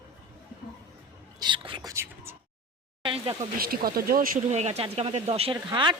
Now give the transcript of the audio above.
দেখো বৃষ্টি কত জোর শুরু হয়ে গেছে। আজকে আমাদের 10-এর ঘাট।